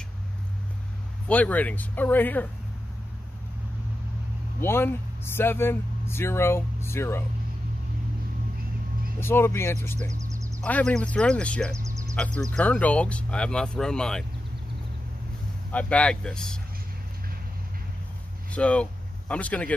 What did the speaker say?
Flight ratings are right here. 1700. This ought to be interesting. I haven't even thrown this yet. I threw Kern Dogs. I have not thrown mine. I bagged this. So I'm just going to get